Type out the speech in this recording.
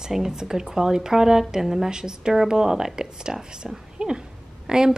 Saying it's a good quality product and the mesh is durable, all that good stuff. So yeah. I am